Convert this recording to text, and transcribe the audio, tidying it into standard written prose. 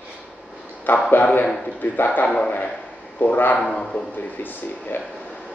Kabar yang diberitakan oleh koran maupun televisi ya.